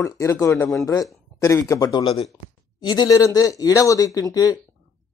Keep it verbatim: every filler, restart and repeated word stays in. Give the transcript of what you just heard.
இருக்க வேண்டும் என்று தெரிவிக்கப்பட்டுள்ளது. இதிலிருந்து இடஒதுக்கீட்டின் கீழ்.